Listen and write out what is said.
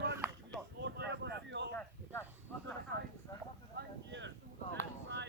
Ortaya basıyor. Gel, gel.